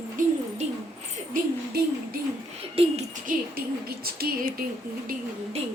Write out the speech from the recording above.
Ding ding ding ding ding ding chikki ding chikki ding ding ding.